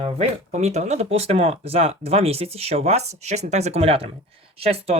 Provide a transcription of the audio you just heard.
Ви помітили, ну, допустимо, за 2 місяці, що у вас щось не так з акумуляторами. Щось то.